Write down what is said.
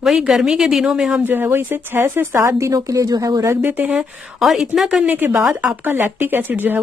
वही गर्मी के दिनों में हम जो है वो इसे 6 से 7 दिनों के लिए जो है वो रख देते हैं और इतना करने के बाद आपका लैक्टिक एसिड जो है।